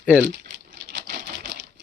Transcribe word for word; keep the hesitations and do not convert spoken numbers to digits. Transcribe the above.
L.